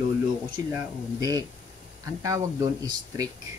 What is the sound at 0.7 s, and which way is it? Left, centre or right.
Speech, centre.